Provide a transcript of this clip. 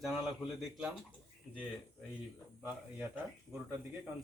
জানালা খুলে দেখলাম যে এই ইয়াটা গরুটার দিকে, কারণ।